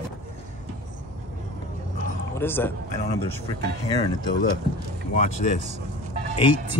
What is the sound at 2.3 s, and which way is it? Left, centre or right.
Speech, centre.